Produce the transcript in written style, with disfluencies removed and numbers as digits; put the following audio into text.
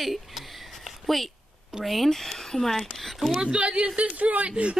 Wait, rain? Oh my, the world's going to get destroyed.